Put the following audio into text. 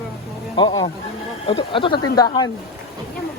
Oo. Ato sa tindahan.